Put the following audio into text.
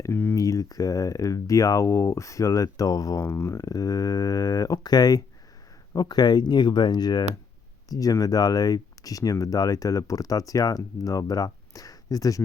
Milkę biało-fioletową. Okej, niech będzie. Idziemy dalej, ciśniemy dalej, teleportacja, dobra. Jesteśmy.